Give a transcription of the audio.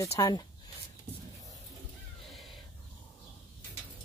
A ton.